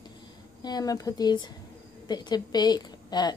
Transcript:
And I'm going to put these to bake at